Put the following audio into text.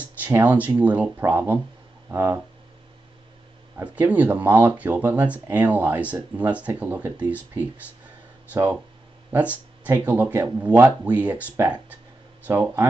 Challenging little problem. I've given you the molecule, but let's analyze it and let's take a look at these peaks. So let's take a look at what we expect. So